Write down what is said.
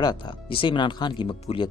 था, जिससे इमरान खान की मकबूलियत।